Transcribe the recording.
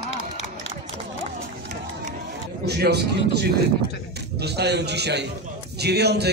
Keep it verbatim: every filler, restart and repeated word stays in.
Uczniowskim, Dostają dzisiaj dziewiąte.